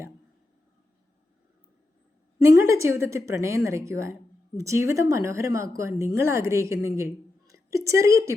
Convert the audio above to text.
നിങ്ങളുടെ ജീവിതത്തിൽ പ്രണയം നിറയ്ക്കുവാൻ, ജീവിതം മനോഹരമാക്കുവാൻ നിങ്ങൾ ആഗ്രഹിക്കുന്നെങ്കിൽ ഒരു ചെറിയ ടിപ്പ്.